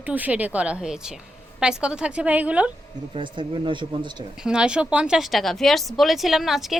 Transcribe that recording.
Two শেডে করা হয়েছে। Price কত থাকছে ভাই এগুলোর? এগুলো প্রাইস থাকবে 950 টাকা। 950 টাকা। ভিউয়ার্স, বলেছিলাম না আজকে।